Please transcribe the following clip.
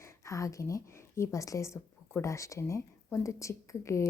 ಹಾಗೆಯೇ ಈ ಬಸಳೆ ಸೊಪ್ಪು ಕೂಡ ಅಷ್ಟೇ, ಒಂದು ಚಿಕ್ಕ.